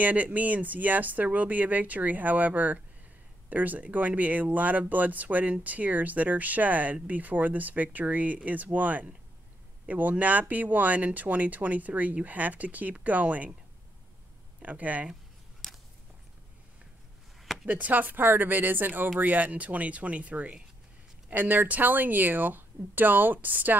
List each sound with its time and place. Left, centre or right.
0.0 s speech: right
14.6 s speech: right
15.6 s a sound: centre
17.6 s speech: right